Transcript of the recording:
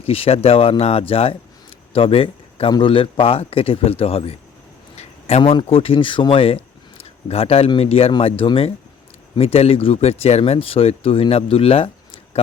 চিকিৎসা দেওয়া না যায় তবে কামরুলের পা কেটে ফেলতে হবে। এমন কঠিন সময়ে ঘাটাইল মিডিয়ার মাধ্যমে মিতালি গ্রুপের চেয়ারম্যান সৈয়দ তুহিন আবদুল্লাহ।